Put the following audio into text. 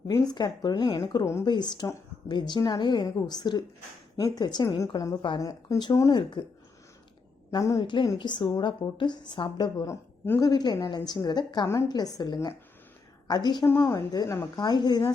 Beans carrot பொரியலும் எனக்கு ரொம்ப இஷ்டம். வெஜ்ஜினாலே எனக்கு உசுறு. நேற்று வச்ச மீன் குழம்பு பாருங்கள், கொஞ்சோன்னு இருக்குது. நம்ம வீட்டில் இன்றைக்கி சூடாக போட்டு சாப்பிட போகிறோம். உங்கள் வீட்டில் என்ன லஞ்சுங்கிறத கமெண்ட்டில் சொல்லுங்கள். அதிகமாக வந்து நம்ம காய்கறி தான்.